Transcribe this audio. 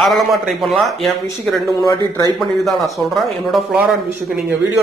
தாராளமா ட்ரை பண்ணலாம். என் ஃபிஷ்ஷுக்கு 2-3 வாட்டி ட்ரை பண்ணிட்டு தான் நான் சொல்றேன். என்னோட ஃபிளாரான் ஃபிஷ்ஷுக்கு நீங்க வீடியோ.